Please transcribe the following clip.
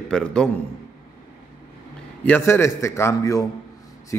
Perdón. Y hacer este cambio.